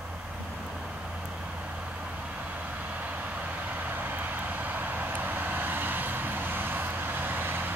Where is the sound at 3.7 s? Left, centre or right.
Right.